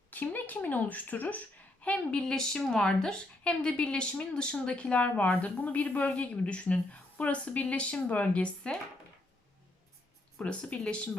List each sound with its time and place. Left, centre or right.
0.1 s speech: left
10.4 s speech: centre